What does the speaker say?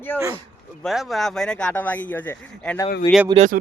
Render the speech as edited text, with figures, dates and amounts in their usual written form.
બરાબર, આ ભાઈને કાંટો વાગી ગયો છે. એન્ડ અમે વિડીયો.